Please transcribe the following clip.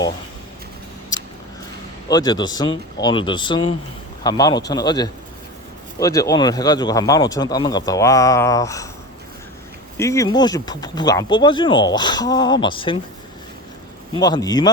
어제도 승, 오늘도 승, 한 15,000원 어제 오늘 해가지고 한 15,000원 땄는갑다. 와, 이게 무엇이 푹푹푹 안 뽑아지노. 와, 막 뭐 한 2만.